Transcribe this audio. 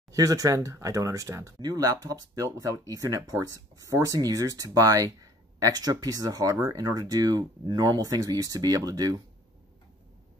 Here's a trend I don't understand. New laptops built without Ethernet ports, forcing users to buy extra pieces of hardware in order to do normal things we used to be able to do.